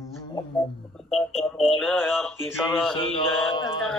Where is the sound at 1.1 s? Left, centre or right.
Centre.